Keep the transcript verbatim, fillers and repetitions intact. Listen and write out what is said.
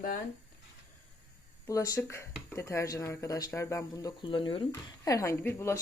Ben bulaşık deterjanı arkadaşlar. Ben bunu da kullanıyorum. Herhangi bir bulaşık